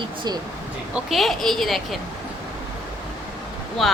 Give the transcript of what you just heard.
দিচ্ছে। ওকে, এই যে দেখেন।